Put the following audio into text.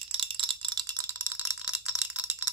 (no speech)